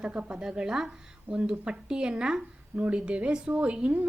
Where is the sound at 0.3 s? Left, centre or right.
Centre.